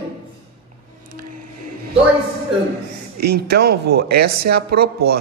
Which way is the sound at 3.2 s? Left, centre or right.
Right.